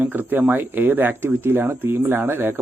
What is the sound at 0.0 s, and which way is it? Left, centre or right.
Speech, right.